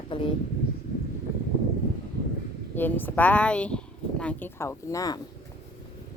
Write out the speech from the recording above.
กะลี เย็นสบายนั่งกินข้าวกินน้ำ